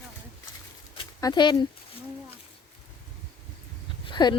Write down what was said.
อาเทน เพิ่น